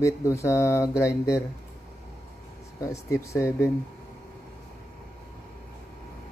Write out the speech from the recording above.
Doon sa grinder. Sa step 7.